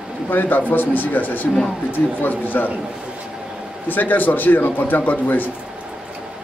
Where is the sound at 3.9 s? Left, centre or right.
Left.